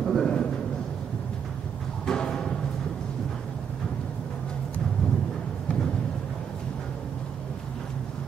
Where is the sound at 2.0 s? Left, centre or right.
Centre.